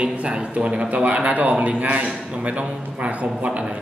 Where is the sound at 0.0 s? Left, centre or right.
Right.